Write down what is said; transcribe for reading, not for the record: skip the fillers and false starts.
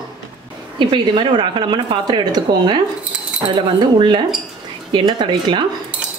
இப்போ இது மாதிரி ஒரு அகலமான பாத்திரம் எடுத்துக்கோங்க. அதில் வந்து உள்ளே எண்ணெய் தடவிக்கலாம்.